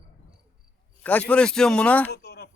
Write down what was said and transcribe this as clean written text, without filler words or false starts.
Kaç para istiyorsun buna?